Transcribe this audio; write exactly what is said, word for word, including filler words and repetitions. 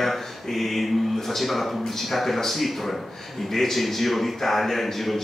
E faceva la pubblicità per la Citroen, invece il Giro d'Italia, il Giro